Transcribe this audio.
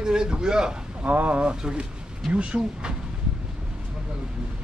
애 누구야? 아, 저기 유수.